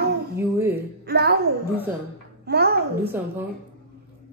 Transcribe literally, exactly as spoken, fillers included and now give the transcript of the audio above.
You will. No. Do something. No. Do something, punk.